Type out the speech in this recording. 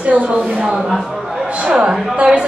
Still holding on. Sure, there is.